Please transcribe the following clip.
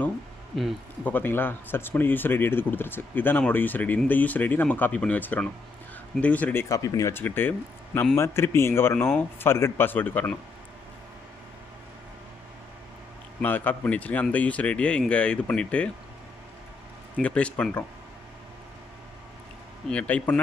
இப்போ பார்த்தீங்களா, சர்ச் பண்ணி யூசர் ஐடி எடுத்து கொடுத்துருச்சு. இதுதான் நம்மளோட யூசர் ஐடி. இந்த யூசர் ஐடி நம்ம காப்பி பண்ணி வச்சுக்கிறணும். இந்த யூசர் ஐடியை காப்பி பண்ணி வச்சுக்கிட்டு நம்ம திருப்பி எங்கே வரணும்? ஃபர்கட் பாஸ்வேர்டுக்கு வரணும். நான் அதை காப்பி பண்ணி வச்சுருக்கேன். அந்த யூசர் ஐடியை இங்கே இது பண்ணிவிட்டு இங்கே பேஸ்ட் பண்ணுறோம். இங்கே டைப் பண்ணால்.